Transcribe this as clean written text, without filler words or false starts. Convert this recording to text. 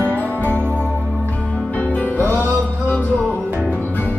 Love comes over.